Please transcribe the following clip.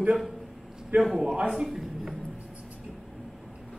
Therefore, I think.